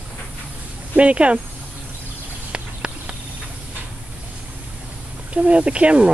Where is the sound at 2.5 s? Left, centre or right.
Right.